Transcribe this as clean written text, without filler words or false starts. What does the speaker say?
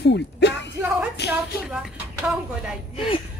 Fool. You are what you are fool, ba. Thank God I.